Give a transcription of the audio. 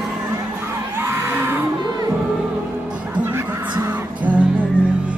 바보 같은.